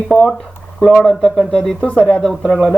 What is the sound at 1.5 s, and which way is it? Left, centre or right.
Speech, centre.